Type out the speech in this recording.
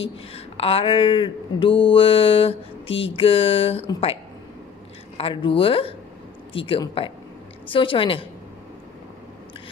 R2 3 4. R2 3 4. So macam mana?